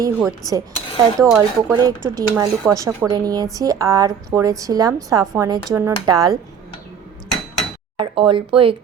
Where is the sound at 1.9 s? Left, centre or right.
Centre.